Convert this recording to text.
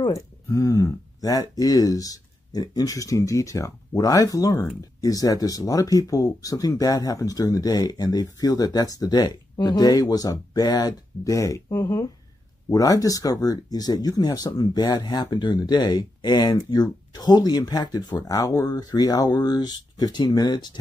Through it. That is an interesting detail. What I've learned is that there's a lot of people, something bad happens during the day and they feel that that's the day. The day was a bad day. What I've discovered is that you can have something bad happen during the day and you're totally impacted for an hour, 3 hours, 15 minutes,